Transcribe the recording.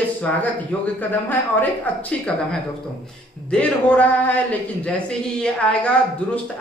स्वागत योग्य कदम है और एक अच्छी कदम है दोस्तों। देर हो रहा है लेकिन जैसे ही ये आएगा, दुरुस्त।